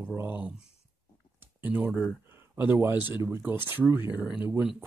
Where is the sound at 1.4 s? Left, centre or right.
Right.